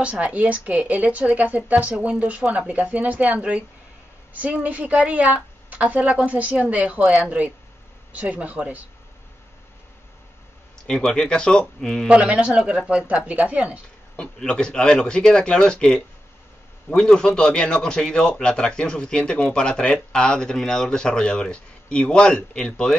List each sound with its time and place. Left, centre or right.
0.0 s a woman's voice: right
10.9 s a man's voice: centre
12.1 s a woman's voice: centre
14.1 s a man's voice: centre